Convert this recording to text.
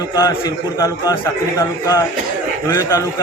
तालुका, Shirpur तालुका, Sakri तालुका, Dhule तालुका.